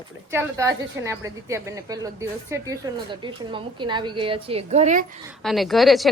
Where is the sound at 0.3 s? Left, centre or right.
Centre.